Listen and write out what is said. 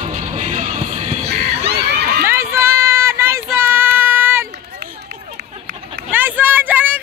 Nice one! Nice one! Nice one, Jericho!